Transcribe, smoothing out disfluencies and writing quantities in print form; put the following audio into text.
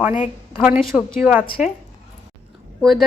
অনেক ধরনের সবজিও আছে। ওয়েদার।